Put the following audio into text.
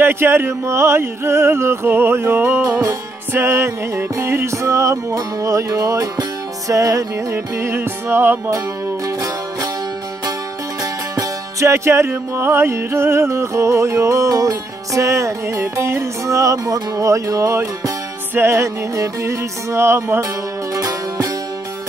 Çekerim ayrılık oy oy, seni bir zaman oy oy, seni bir zaman oy. Çekerim ayrılık oy oy, seni bir zaman oy oy, seni bir zaman oy.